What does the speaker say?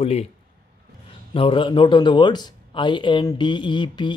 Now note on the words INDEPENDENT.